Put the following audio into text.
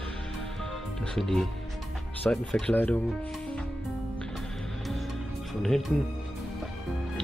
Das sind die Seitenverkleidungen von hinten.